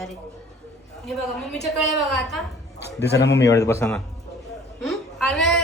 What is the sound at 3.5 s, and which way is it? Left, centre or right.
Speech, centre.